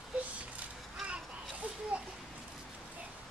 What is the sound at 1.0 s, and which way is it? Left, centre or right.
Children playing, right.